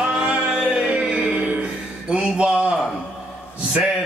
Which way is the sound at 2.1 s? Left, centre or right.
Centre.